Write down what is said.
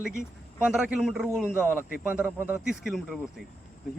की 15 किलोमीटर वळून जावं लागते, 15 15 30 किलोमीटर बसते.